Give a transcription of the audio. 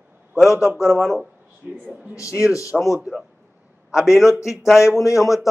કયો તપ કરવાનો? ક્ષીર સમુદ્ર. આ બેનોથી જ થાય એવું નહીં સમજતા.